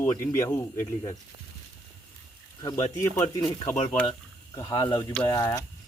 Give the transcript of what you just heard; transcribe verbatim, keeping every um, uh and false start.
ઓઢીને બેહું એટલી કર બતી એ પડતી નહીં, ખબર પડે કે હા, લવજીભાઈ આયા.